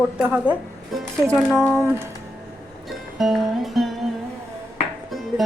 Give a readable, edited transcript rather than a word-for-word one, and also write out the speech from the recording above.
করতে হবে, সেই জন্য।